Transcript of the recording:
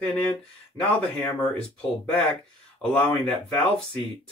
pin in. Now the hammer is pulled back, allowing that valve seat.